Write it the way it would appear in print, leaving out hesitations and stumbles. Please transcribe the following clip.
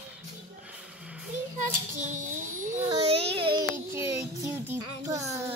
Hey, Husky. Hi, cutie pie.